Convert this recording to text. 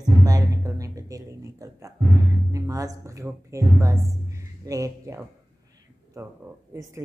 से बाहर निकलने पे दिल ही नहीं करता। नमाज़ पढ़ो फिर बस लेट जाओ। तो इसलिए।